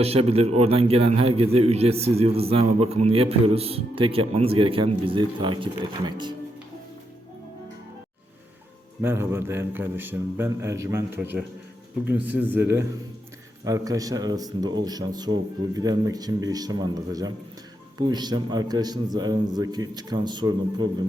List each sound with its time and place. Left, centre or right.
0.0 s a man's voice: right
9.0 s speech: centre
13.7 s speech: centre